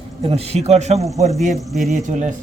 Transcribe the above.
দেখুন শিকড় সব উপর দিয়ে বেরিয়ে চলে এসেছে।